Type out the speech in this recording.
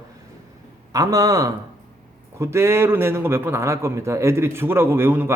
아마 그대로 내는 거 몇 번 안 할 겁니다. 애들이 죽으라고 외우는 거.